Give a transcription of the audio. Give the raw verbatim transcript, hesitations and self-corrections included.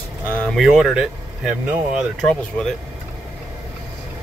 Um, we ordered it, have no other troubles with it.